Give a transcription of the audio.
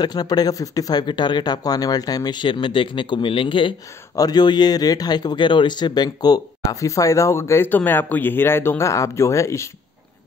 रखना पड़ेगा। 55 के टारगेट आपको आने वाले टाइम में शेयर में देखने को मिलेंगे और जो ये रेट हाइक वगैरह और इससे बैंक को काफ़ी फ़ायदा होगा गाइस। तो मैं आपको यही राय दूंगा, आप जो है इस